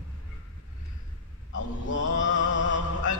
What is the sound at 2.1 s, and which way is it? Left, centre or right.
Music, left.